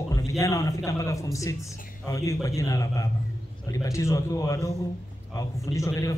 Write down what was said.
Kuna vijana wanafika mpaka form 6 hawajui kwa jina la Baba. Walibatizwa wakiwa wadogo, hawakufundishwa katika.